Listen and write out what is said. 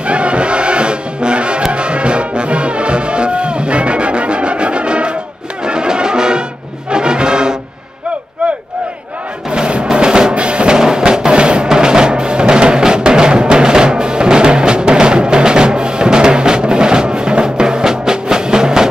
(no speech)